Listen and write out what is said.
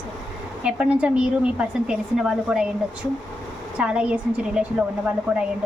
ఎప్పటి నుంచో మీరు మీ పర్సన్ తెలిసిన వాళ్ళు కూడా అయి ఉండొచ్చు, చాలా ఇయర్స్ నుంచి రిలేషన్లో ఉన్న వాళ్ళు కూడా అయి ఉండొచ్చు.